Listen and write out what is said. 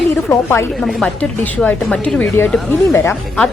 ഇത് ഫ്ലോപ്പായി. നമുക്ക് മറ്റൊരു ഡിഷുമായിട്ട് മറ്റൊരു വീഡിയോ ആയിട്ടും ഇനിയും വരാം.